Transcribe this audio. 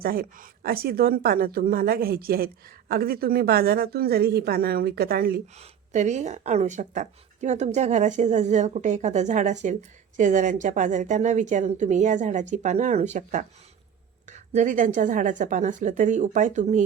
आहे. अशी दोन पानं तुम्हाला घ्यायची आहेत. अगदी तुम्ही बाजारातून जरी ही पानं विकत आणली तरी आणू शकता किंवा तुमच्या घराशेजारी जर कुठे एखादं झाड असेल शेजाऱ्यांच्या पाजारी, त्यांना विचारून तुम्ही या झाडाची पानं आणू शकता. जरी त्यांच्या झाडाचं पान असलं तरी उपाय तुम्ही.